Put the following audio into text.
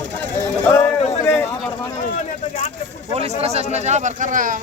Police प्रशासनाचे आभार करा.